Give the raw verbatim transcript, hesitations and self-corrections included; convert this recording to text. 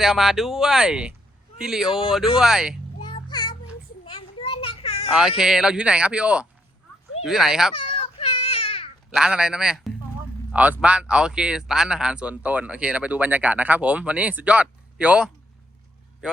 ตวมาด้วย พี่ลีโอด้วย เราพาบุญชินน้ำด้วยนะคะ โอเค เราอยู่ที่ไหนครับพี่โอ อยู่ที่ไหนครับ ร้านอะไรนะแม่อ๋อบ้านโอเคร้านอาหารสวนต้นโอเค เราไปดูบรรยากาศนะครับผม วันนี้สุดยอดพี่โอ